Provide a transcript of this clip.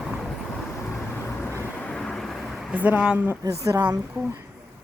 Зранку.